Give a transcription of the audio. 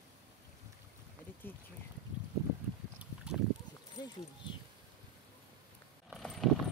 Elle est têtue. C'est très joli.